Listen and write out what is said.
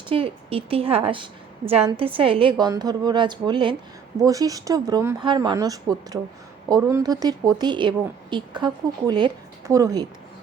ইতিহাস জানতে চাইলে গন্ধর্বরাজ বললেন, বশিষ্ঠ ব্রহ্মার মানসপুত্র, অরুন্ধতীর পতি এবং ইক্ষ্বাকু কুলের পুরোহিত।